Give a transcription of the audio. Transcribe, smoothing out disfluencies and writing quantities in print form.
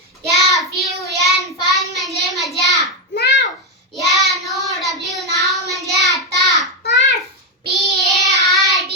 FUN fun म्हणजे मजा. Now. NOW now म्हणजे आता. Parts. PAR.